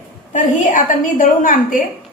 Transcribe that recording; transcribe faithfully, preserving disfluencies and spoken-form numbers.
तर ही आता मी दळून आणते.